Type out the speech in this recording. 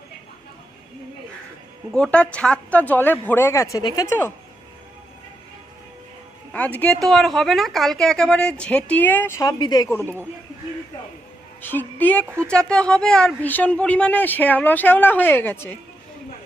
গোটা ছাদটা জলে ভরে গেছে, দেখেছো? আজকে তো আর হবে না, কালকে একেবারে ঝেঁটিয়ে সব বিদায় করে দেবো। শিক দিয়ে খুচাতে হবে, আর ভীষণ পরিমাণে শ্যাওলা শ্যাওলা হয়ে গেছে।